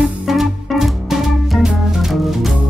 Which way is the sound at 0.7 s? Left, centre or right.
Centre.